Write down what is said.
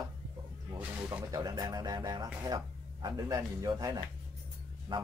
Nuôi trong cái chậu đang đó, thấy không? Anh đứng đây anh nhìn vô anh thấy nè.